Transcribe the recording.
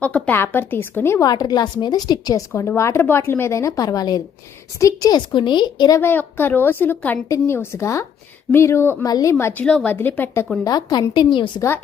ఒక పేపర్ తీసుకుని water glass మీద స్టిక్ చేసుకోండి. వాటర్ బాటిల్ మీదైనా పర్వాలేదు. స్టిక్ చేసుకుని 21 రోజులు కంటిన్యూస్గా మీరు మళ్ళీ మధ్యలో వదిలిపెట్టకుండా కంటిన్యూస్గా.